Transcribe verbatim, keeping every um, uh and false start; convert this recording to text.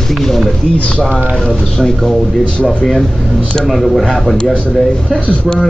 Feet on the east side of the sinkhole did slough in, similar to what happened yesterday. Texas Brian.